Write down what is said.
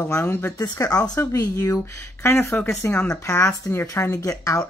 Alone, but this could also be you kind of focusing on the past and you're trying to get out